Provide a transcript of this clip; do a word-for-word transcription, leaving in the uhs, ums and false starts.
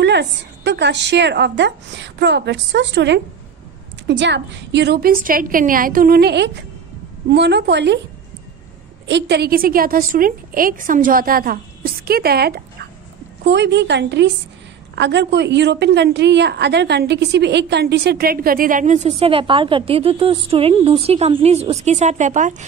Rulers took a share of the profit. So student, जब Europeans trade करने आए तो उन्होंने एक मोनोपोली, एक तरीके से क्या था स्टूडेंट, एक समझौता था। उसके तहत कोई भी कंट्रीज, अगर कोई यूरोपियन कंट्री या अदर कंट्री किसी भी एक कंट्री से ट्रेड करती है, that means उससे व्यापार करती है, तो तो स्टूडेंट दूसरी कंपनीज उसके साथ व्यापार।